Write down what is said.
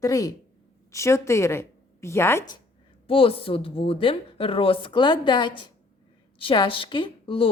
3, 4, 5. Посуд будем розкладать. Чашки,